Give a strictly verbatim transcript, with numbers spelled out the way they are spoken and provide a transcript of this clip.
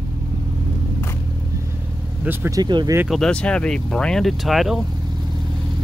This particular vehicle does have a branded title.